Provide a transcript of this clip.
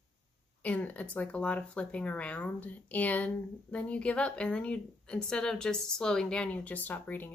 And it's like a lot of flipping around, and then you give up, and then you, instead of just slowing down, you just stop reading.